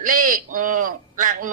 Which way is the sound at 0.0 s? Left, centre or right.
Right.